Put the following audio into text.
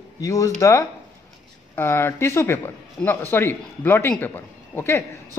use the tissue paper, no, sorry, blotting paper. Okay.